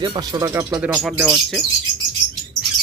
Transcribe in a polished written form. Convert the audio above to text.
500 টাকা আপনাদের অফার দেওয়া হচ্ছে।